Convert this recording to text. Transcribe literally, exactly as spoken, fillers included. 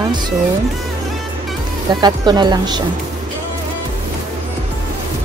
So, kakat ko na lang siya.